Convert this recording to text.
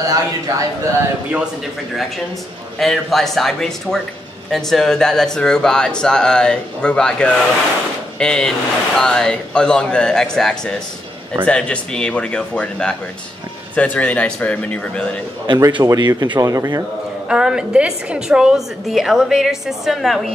Allow you to drive the wheels in different directions, and it applies sideways torque. And so that lets the robot go in along the x-axis instead of just being able to go forward and backwards. So it's really nice for maneuverability. And Rachel, what are you controlling over here? This controls the elevator system that we